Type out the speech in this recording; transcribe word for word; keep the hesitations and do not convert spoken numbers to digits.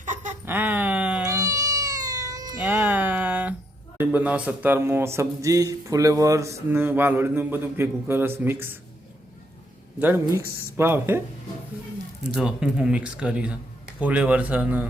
આ આ બનાવ સત્તારમાં સબ્જી, ફુલેવર્સ ને વાલોળીનું બધું ભેગું કરસ મિક્સ. જાણે મિક્સ ભાવ હે. જો હું હું મિક્સ કરી છે ફુલેવર્સ અને.